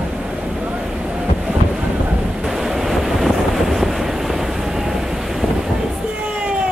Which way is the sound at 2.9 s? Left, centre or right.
Centre.